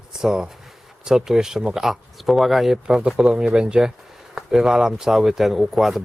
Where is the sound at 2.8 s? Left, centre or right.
Centre.